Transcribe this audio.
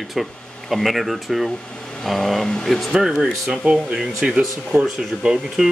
It took a minute or two. It's very, very simple. As you can see, this of course is your Bowden tube.